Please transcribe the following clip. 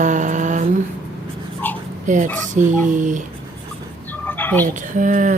3 84 85